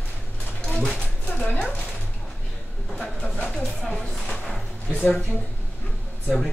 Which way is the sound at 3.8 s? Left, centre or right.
Centre.